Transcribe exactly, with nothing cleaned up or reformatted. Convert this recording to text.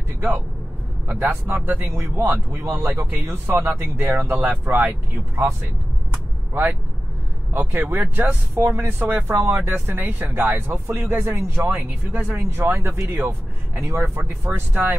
To go. But that's not the thing we want. We want like, okay, you saw nothing there on the left, right, you proceed, right? Okay, we're just four minutes away from our destination, guys. Hopefully you guys are enjoying. If you guys are enjoying the video and you are for the first time.